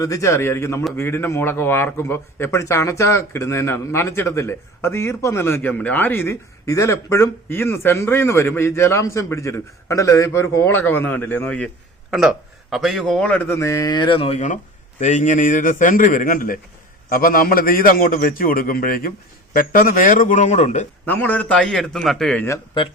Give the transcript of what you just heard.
ശ്രദ്ധിച്ചാൽ അറിയായിരിക്കും, നമ്മൾ വീടിന്റെ മുകളൊക്കെ വാർക്കുമ്പോൾ എപ്പോഴും ചണച്ചാ കിടുന്നതിനാണ്, നനച്ചിടത്തില്ലേ, അത് ഈർപ്പം നിലനിൽക്കാൻ വേണ്ടി. ആ രീതി ഇതിലെപ്പോഴും ഈ സെന്ററിൽ നിന്ന് വരുമ്പോൾ ഈ ജലാംശം പിടിച്ചെടുക്കും. കണ്ടല്ലേ, ഇപ്പോൾ ഒരു ഹോളൊക്കെ വന്ന് കണ്ടില്ലേ, നോക്കി കണ്ടോ. അപ്പൊ ഈ ഹോളെടുത്ത് നേരെ നോക്കണം, ഇങ്ങനെ ഇതിന്റെ സെന്ററിൽ വരും, കണ്ടില്ലേ. അപ്പൊ നമ്മളിത് ഇതങ്ങോട്ട് വെച്ച് കൊടുക്കുമ്പോഴേക്കും പെട്ടെന്ന് വേറൊരു ഗുണം കൂടെ ഉണ്ട്. നമ്മളൊരു തൈ എടുത്ത് നട്ട് കഴിഞ്ഞാൽ